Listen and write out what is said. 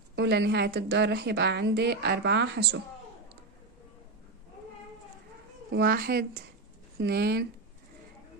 ولنهاية الدور رح يبقى عندي 4 حشو. 1 2.